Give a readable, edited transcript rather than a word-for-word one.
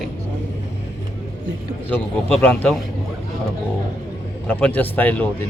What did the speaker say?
ఇది ఒక గొప్ప ప్రాంతం, మనకు ప్రపంచ స్థాయిలో దీన్ని.